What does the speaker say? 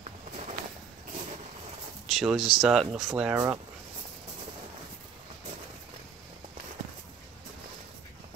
Chilies are starting to flower up.